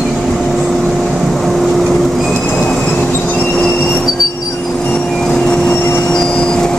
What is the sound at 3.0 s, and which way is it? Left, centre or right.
Train, left.